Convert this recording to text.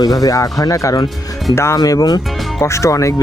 ওইভাবে আখ হয় না, কারণ দাম এবং কষ্ট অনেক।